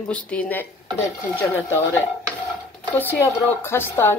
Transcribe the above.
Bustine del congelatore. Così avrò castagne.